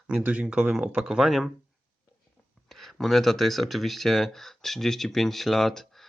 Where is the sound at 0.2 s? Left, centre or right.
Right.